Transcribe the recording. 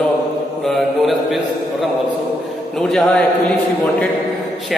Known as Prince Khurram also. Noor Jahan actually she wanted.